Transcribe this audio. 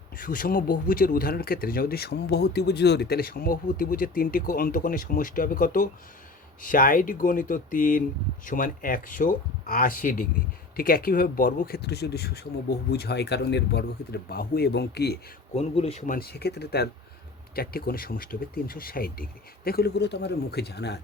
সুষম বহুভুজের উদাহরণের ক্ষেত্রে যদি সমবাহু ত্রিভুজ ধরি, তাহলে সমবাহু ত্রিভুজের তিনটি অন্তঃকোণের সমষ্টি হবে কত? 60 গুণিত 3 সমান 180 ডিগ্রি। ঠিক একইভাবে বর্গক্ষেত্র যদি সুষম বহুভুজ হয়, কারণ এর বর্গক্ষেত্রের বাহু এবং কি কোণগুলো সমান, সেক্ষেত্রে তার চারটি কোণের সমষ্টি হবে 360 ডিগ্রি। দেখো, এগুলো তো আমার মুখে জানা।